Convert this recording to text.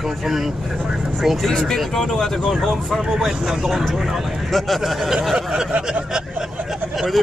Come from These people don't know whether they're going home from a wedding or going to an holiday. Well,